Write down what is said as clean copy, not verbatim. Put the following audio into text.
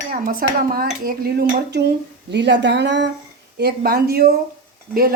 આ મસાલામાં એક લીલું મરચું, લીલા ધાણા, એક બાંદીઓ, બે.